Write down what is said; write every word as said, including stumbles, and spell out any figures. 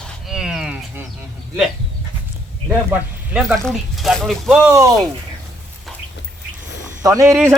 હમ, હમ, હમ, હમ. લે લે બટ લે ગટુડી ગટુડી પો તને રીસ.